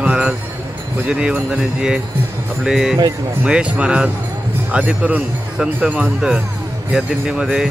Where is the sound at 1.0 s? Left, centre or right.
Centre.